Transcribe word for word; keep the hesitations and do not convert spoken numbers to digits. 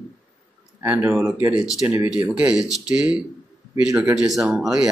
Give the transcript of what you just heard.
And locate H T and V T. Okay, H T V T locate చేసాము. అలాగే.